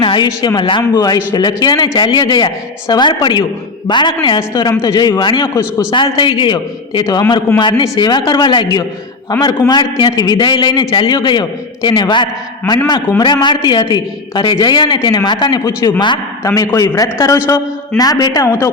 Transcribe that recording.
આયુષ્યમાં લાંબુ આયુષ્ય લખી અને ચાલ્યા ગયા. સવાર પડ્યું. બાળકને હસતો રમતો જોઈ વાણિયો ખુશખુશાલ થઈ ગયો. તે તો અમરકુમારની સેવા કરવા લાગ્યો. અમરકુમાર ત્યાંથી વિદાય લઈને ચાલ્યો ગયો. તેને વાત મનમાં ઘુમરા મારતી હતી. ઘરે જઈ અને તેને માતાને પૂછ્યું, "માં, તમે કોઈ વ્રત કરો છો?" "ના બેટા, હું તો